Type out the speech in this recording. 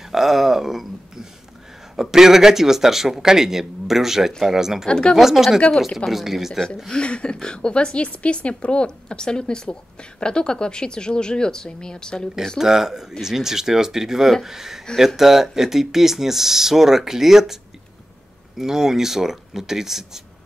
Прерогатива старшего поколения брюзжать по разным поводам. Возможно, это просто брюзгливость. Да. У вас есть песня про абсолютный слух, про то, как вообще тяжело живется, имея абсолютный слух. Извините, что я вас перебиваю. Да. Этой песне 40 лет, ну, не 40, ну, 30.